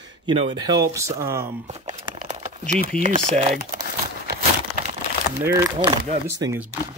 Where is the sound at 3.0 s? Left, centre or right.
Right.